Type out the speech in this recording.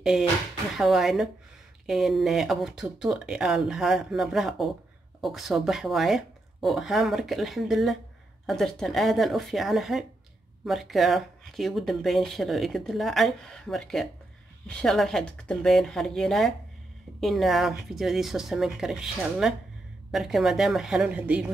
Waxa waayna abututo aa lahaa, nabraha oo kasoo bax waaye oo ahaa. Marka alxamdulilah, hadartan aadan u fiicanahay. Marka kii ugu dambeeyana shalay iga dilaacay. Marka insha Allah waxaa ka dambeeyan waxaan rajeynaya inaa videodii soo sameyn karo insha Allah. Marka maadaama xanuun hadda igu.